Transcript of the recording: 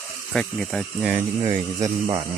Cách người ta, những người dân bản.